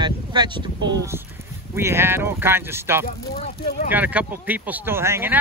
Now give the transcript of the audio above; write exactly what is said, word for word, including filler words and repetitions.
Had vegetables. We had all kinds of stuff. Got a couple people still hanging out.